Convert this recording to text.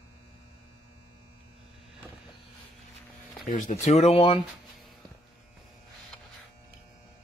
Here's the 2-to-1.